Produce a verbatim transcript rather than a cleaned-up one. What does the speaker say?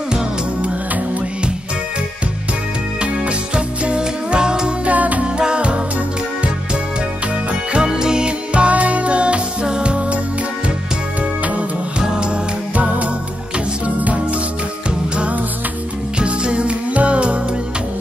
Along my way, I strutted round and round, accompanied by the sound of a hard ball against a white stucco house, and kissing the.